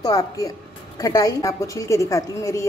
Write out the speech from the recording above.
तो आपकी खटाई आपको छील के दिखाती हूँ। मेरी।